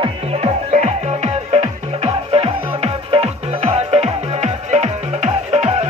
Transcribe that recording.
पतली कमर।